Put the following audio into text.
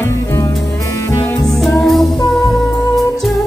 Saudade.